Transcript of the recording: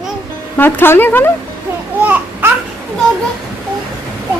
ভাত খাওনি এখনো?